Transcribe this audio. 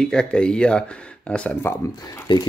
Các cái sản phẩm. Thì khi